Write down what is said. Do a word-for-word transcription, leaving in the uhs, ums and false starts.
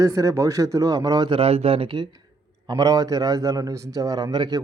సరే భవిష్యత్తులో అమరావతి రాజధానికి, అమరావతి రాజధానిలో నివసించే వారందరికీ.